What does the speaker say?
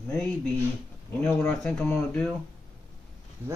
Maybe, you know what I think I'm going to do?